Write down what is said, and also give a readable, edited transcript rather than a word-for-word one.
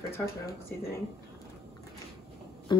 For taco seasoning.